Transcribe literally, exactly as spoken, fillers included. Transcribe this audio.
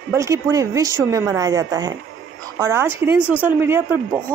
बल्कि पूरे विश्व में मनाया जाता है। और आज के दिन सोशल मीडिया पर बहुत।